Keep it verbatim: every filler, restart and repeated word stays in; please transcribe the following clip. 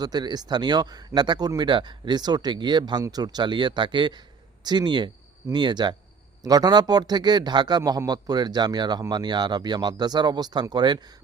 হেফাজতের স্থানীয় নেতাকর্মীরা রিসোর্টে গিয়ে ভাঙচুর চালিয়ে তাকে ছিনিয়ে নিয়ে যায়। ঘটনার পর থেকে ঢাকা মোহাম্মদপুরের জামিয়া রহমানিয়া আরাবিয়া মাদ্রাসার অবস্থান করেন।